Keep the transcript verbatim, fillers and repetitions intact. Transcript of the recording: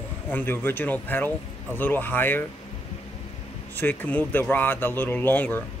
On the original pedal a little higher so you can move the rod a little longer.